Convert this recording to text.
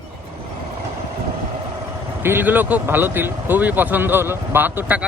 তিলগুলো খুব ভালো তিল, খুবই পছন্দ হলো। 72 টাকা।